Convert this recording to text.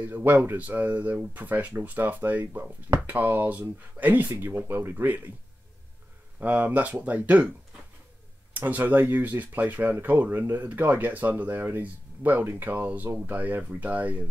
Welders, they're all professional stuff. They, well, obviously cars and anything you want welded, really. That's what they do. And so they use this place round the corner, and the guy gets under there and he's welding cars all day, every day.